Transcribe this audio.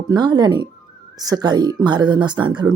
न आल्याने सकाळी महाराजांना स्नान घालून.